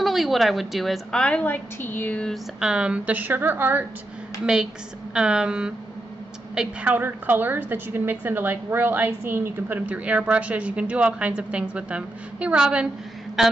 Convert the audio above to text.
Normally what I would do is I like to use the SugarArt makes a powdered colors that you can mix into like royal icing. You can put them through airbrushes. You can do all kinds of things with them. Hey, Robin.